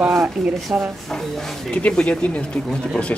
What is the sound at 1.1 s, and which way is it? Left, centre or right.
Speech, centre.